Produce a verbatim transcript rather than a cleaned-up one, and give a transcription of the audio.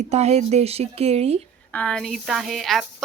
इथं आहे देशी केळी. आणि इथं आहे ॲपल.